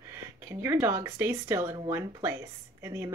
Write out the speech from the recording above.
Can your dog stay still in one place in the